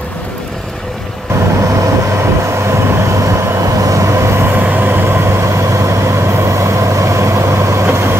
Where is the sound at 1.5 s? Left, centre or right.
Right.